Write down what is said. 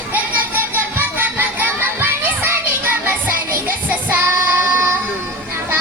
ഗ ഗ ഗ ഗ പ ഗ മ ഗ മ പ നി സ നി ഗ മ സ നി ഗ സ സ.